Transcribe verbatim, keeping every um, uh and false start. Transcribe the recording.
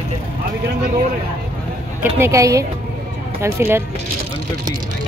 कितने का है ये concealer? One fifty.